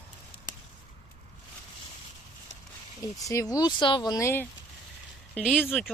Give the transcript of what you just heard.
І ці вуса, вони лізуть.